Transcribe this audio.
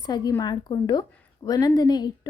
ಆಗಿ ಮಾಡಿಕೊಂಡು ಒಂದೊಂದನ್ನೇ ಇಟ್ಟು.